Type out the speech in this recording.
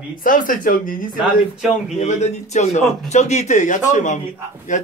Sam se ciągnij, nic nie będę, Dawid, ciągnij. Nie będę nic ciągnął. Ciągnij ty, ja trzymam. Ja.